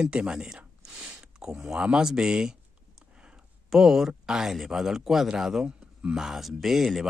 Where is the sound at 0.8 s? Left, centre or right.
Centre.